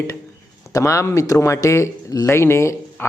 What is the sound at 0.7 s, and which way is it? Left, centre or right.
A man's voice, left.